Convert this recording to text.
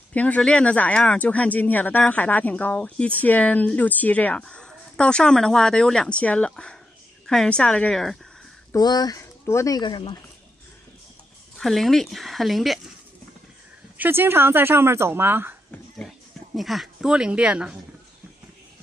平时练的咋样，就看今天了。但是海拔挺高，1600、7这样，到上面的话得有2000了。看人下来这人，多那个什么，很伶俐，很灵便。是经常在上面走吗？对。你看多灵便呢。